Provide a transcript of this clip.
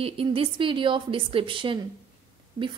In this video of description.